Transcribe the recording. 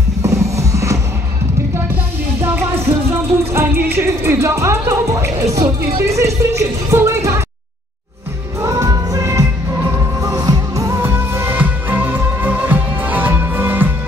Никогда не сдавайся, забудь о ничьих, и для этого есть сотни тысяч причин. Полыхай.